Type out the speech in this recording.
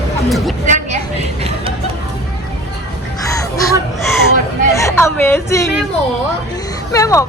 นั่นไง Amazing แม่หมู แม่หมอ